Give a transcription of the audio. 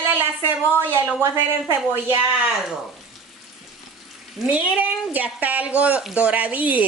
La cebolla, lo voy a hacer encebollado. Miren, ya está algo doradito.